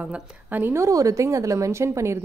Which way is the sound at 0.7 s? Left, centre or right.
Right.